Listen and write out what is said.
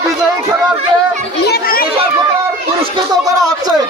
বিজয়ী খেলোয়াড়কে পুরস্কৃত করা হচ্ছে।